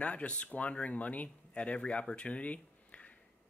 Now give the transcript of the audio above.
Not just squandering money at every opportunity.